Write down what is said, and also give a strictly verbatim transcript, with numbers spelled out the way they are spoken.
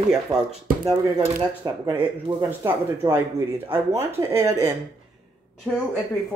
Here, folks. Now we're gonna go to the next step. We're gonna we're gonna start with the dry ingredients. I want to add in two and three.